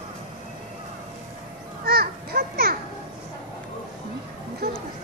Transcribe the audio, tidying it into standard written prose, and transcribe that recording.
あ、立った。立った。